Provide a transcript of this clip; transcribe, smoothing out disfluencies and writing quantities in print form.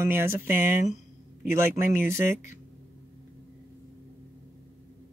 Me as a fan, you like my music.